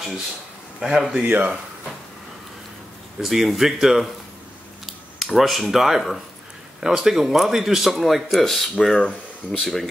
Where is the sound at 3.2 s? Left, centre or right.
Centre.